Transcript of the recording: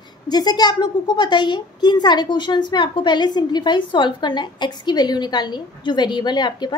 जैसे कि आप लोगों को पता ही है कि इन सारे क्वेश्चंस में आपको पहले सिंप्लीफाई सॉल्व करना है, x की वैल्यू निकालनी है जो वेरिएबल है आपके पास।